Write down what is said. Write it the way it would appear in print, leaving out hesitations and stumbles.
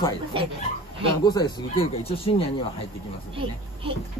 歳ですね。だから5歳過ぎてるから一応シニアには入ってきますんでね。はい。